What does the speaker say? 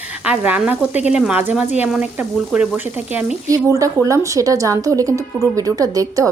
আর রান্না করতে গেলে মাঝে মাঝে এমন একটা ভুল করে বসে থাকি আমি। কি ভুলটা করলাম সেটা জানতে হলে কিন্তু পুরো ভিডিওটা দেখতে হবে।